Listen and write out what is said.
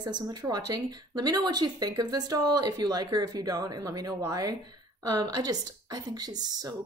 So much for watching. Let me know what you think of this doll, if you like her, if you don't, and let me know why. I think she's so